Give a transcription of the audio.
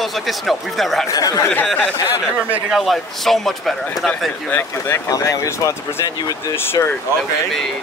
Like this? No, we've never had it. You were making our life so much better. I cannot thank you. Thank you, thank you. Oh, man, we just wanted to present you with this shirt that we made.